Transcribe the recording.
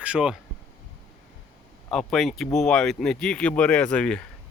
Що опеньки бувають не тільки березові.